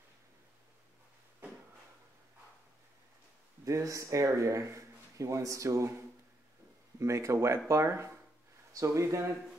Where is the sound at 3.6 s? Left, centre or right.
Right.